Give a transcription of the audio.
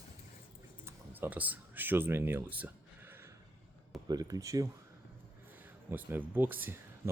Зараз що змінилося? Переключив. Ось ми в боксі.